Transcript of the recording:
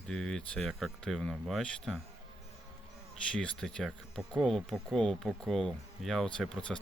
Дивіться, як активно, бачите? Чистить як по колу, по колу, по колу. Я оцей процес.